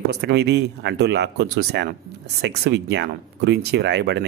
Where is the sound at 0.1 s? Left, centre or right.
Right.